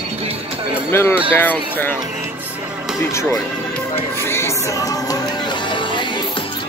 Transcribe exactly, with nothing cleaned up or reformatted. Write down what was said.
In the middle of downtown Detroit.